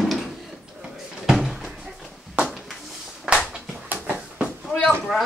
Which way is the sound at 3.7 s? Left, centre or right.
Right.